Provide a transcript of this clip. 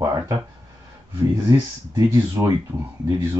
Quarta vezes D18. D18.